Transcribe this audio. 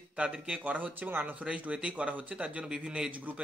তাদেরকে করা হচ্ছে এবং আনঅথরাইজড ওয়েতেই করা হচ্ছে। তার জন্য বিভিন্ন এজ গ্রুপের।